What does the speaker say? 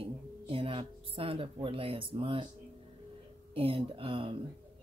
And I signed up for it last month, and